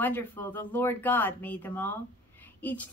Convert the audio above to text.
Wonderful, the Lord God made them all. Each